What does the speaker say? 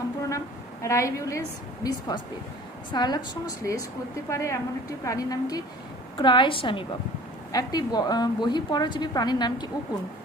সম্পূর্ণ নাম রাইবিউলেস বিসফসফেট। সালোক সংশ্লেষ করতে পারে এমন একটি প্রাণীর নাম কি? ক্রাইসামিবা। একটি বহিঃপরজীবী প্রাণীর নাম কি? উকুন।